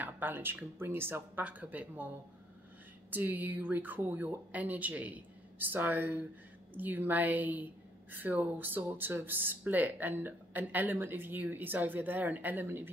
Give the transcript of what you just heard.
Out of balance, you can bring yourself back a bit more. Do you recall your energy? So you may feel sort of split, and an element of you is over there, an element of